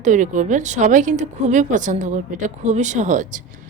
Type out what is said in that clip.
তৈরি করবেন, সবাই কিন্তু খুবই পছন্দ করবে। এটা খুবই সহজ।